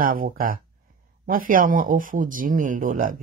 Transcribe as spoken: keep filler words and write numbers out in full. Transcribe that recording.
Avoka. Mwen fyèman ofri w dis mil dola.